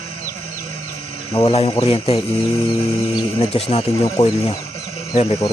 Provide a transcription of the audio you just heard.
Nawala yung kuryente. In-adjust natin yung coil niya. Ayan, may kuryente.